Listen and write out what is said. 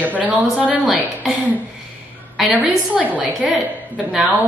Pudding all of a sudden. Like, I never used to like it, but now